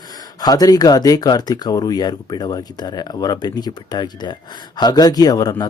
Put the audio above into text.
ಆದರೆ ಈಗ ಅದೇ ಕಾರ್ತಿಕ್ ಅವರು ಯಾರಿಗೂ ಬೇಡವಾಗಿದ್ದಾರೆ. ಅವರ ಬೆನ್ನಿಗೆ ಪೆಟ್ಟಾಗಿದೆ. ಹಾಗಾಗಿ ಅವರನ್ನ.